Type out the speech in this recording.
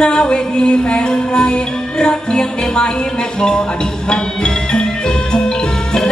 น้าเวทีแฟนใครรักเคียงได้ไหมแม่ชออัญชัน